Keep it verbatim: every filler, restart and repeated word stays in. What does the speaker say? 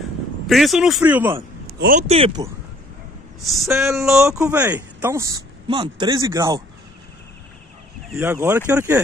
Pensa no frio, mano. Olha o tempo. Cê é louco, velho. Tá uns, mano, treze graus. E agora que hora que é?